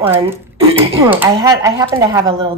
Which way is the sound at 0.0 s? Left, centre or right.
Centre.